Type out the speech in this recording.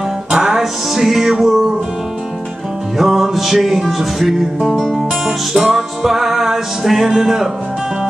I see a world beyond the chains of fear. Starts by standing up.